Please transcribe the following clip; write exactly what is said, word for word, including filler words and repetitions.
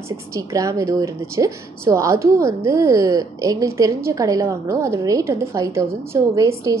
Sixty gram ஏதோ இருந்துச்சு. So அதுவும் வந்து எங்களுக்கு தெரிஞ்ச கடையில் வாங்கினோம். அதோட ரேட் வந்து five thousand. So wastage.